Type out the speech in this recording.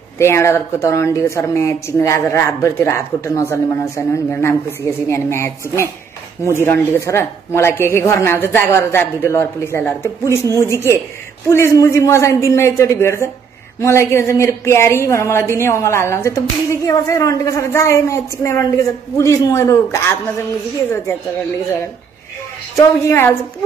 त्यहाँबाट अर्को त रन्डीको छोरा म्याच चिक्ने आज रातभरि तेरो हात खुट्टा नचल्ने बनाउनु छैन भने मेरो नाम खुसी केसी नि म्याच चिक्ने मुजी रन्डीको छोरा मलाई के के गर्न आउँछ, जा गर जा भिडियो लर पुलिसलाई लर। त्यो पुलिस मुजी के, पुलिस मुजी मसँग दिनमा एकचोटि भेट्छ, मलाई के भन्छ मेरो प्यारी भनेर मलाई दिने औँला हाल्न आउँछ। त्यो पुलिसले के गर्छ रन्डीको छोरा जा म्याच चिक्ने रन्डीको छोरा। पुलिस मेरो हातमा चाहिँ मुजी के छ रन्डीको छोरा चौकीमा हाल्छ।